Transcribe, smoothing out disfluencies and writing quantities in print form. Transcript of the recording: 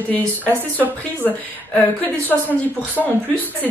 J'étais assez surprise, que des 70% en plus. C'est